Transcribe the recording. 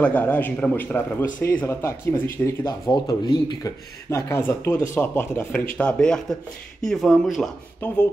Garagem para mostrar para vocês, ela está aqui, mas a gente teria que dar a volta olímpica na casa toda, só a porta da frente está aberta. E vamos lá. Então,